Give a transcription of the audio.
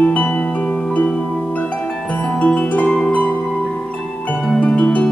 (no speech)